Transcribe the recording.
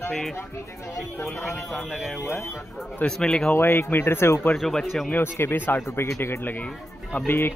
पे एक पोल पे निशान लगाया हुआ है, तो इसमें लिखा हुआ है 1 मीटर से ऊपर जो बच्चे होंगे उसके भी 60 रुपए की टिकट लगेगी। अभी एक।